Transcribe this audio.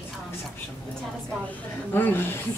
The tennis ball to put it in the.